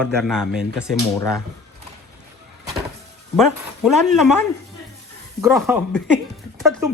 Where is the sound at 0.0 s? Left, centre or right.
Centre.